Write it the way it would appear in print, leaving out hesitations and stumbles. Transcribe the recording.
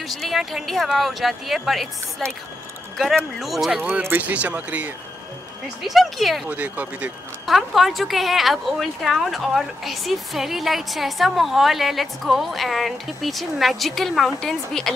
Usually यहाँ ठंडी हवा हो जाती है, but it's like गरम लू चल रही है। बिजली चमक रही है। बिजली चमकी है? वो देखो, अभी देखना। हम पहुंच चुके हैं अब ओल्ड टाउन और ऐसी फेरी लाइट्स हैं, ऐसा माहौल है। Let's go. And ये पीछे मैजिकल माउंटेन्स भी।